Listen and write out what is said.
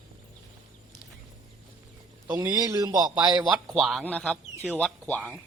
ตรงนี้ลืมบอกไปวัดขวางนะครับ ชื่อวัดขวาง